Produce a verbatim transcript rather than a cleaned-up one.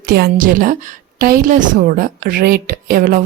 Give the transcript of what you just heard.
அஞ்சில் டைலர்ஸோட ரேட் எவ்வளோ?